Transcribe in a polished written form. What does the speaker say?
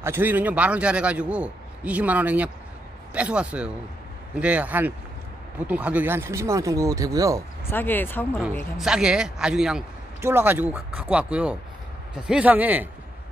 아, 저희는요 말을 잘해가지고 20만 원에 그냥 뺏어왔어요. 근데 한 보통 가격이 한 30만 원 정도 되고요. 싸게 사온 거라고 얘기합니다. 싸게 아주 그냥 쫄라가지고 갖고 왔고요. 자, 세상에.